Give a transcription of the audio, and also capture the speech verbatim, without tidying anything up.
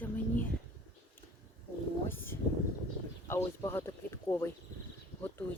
Мені. Ось. А ось багатоквітковий готується.